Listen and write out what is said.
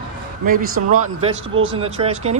Maybe some rotten vegetables in the trash can.